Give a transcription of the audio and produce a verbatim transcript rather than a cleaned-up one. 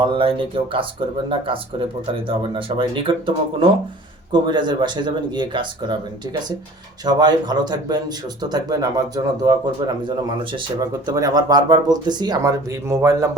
অনলাইনে কেউ কাজ করবেন না, কাজ করে প্রতারিত হবেন না। সবাই নিকটতম কোনো কবিরাজের বাসায় যাবেন, গিয়ে কাজ করাবেন, ঠিক আছে? সবাই ভালো থাকবেন, সুস্থ থাকবেন, আমার জন্য দোয়া করবেন, আমি যেন মানুষের সেবা করতে পারি। আবার বারবার বলতেছি, আমার মোবাইল নাম্বার।